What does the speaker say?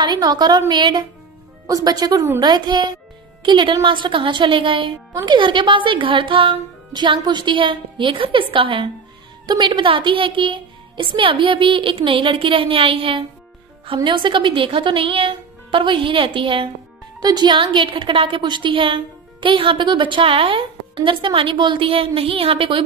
सारे नौकर और मेड उस बच्चे को ढूंढ रहे थे कि लिटिल मास्टर कहाँ चले गए। उनके घर के पास एक घर था। जियांग पूछती है ये घर किसका है? तो मेड बताती है कि इसमें अभी अभी एक नई लड़की रहने आई है, हमने उसे कभी देखा तो नहीं है पर वो यहीं रहती है। तो जियांग गेट खटखटा के पूछती है क्या यहाँ पे कोई बच्चा आया है? अंदर से मानी बोलती है नहीं, यहाँ पे कोई।